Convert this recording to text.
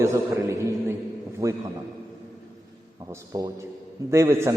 Обов'язок релігійний виконано. Господь дивиться.